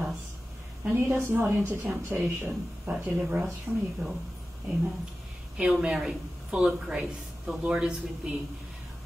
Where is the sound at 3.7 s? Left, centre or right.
Right.